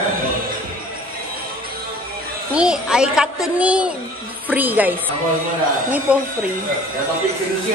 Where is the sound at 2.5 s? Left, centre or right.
Centre.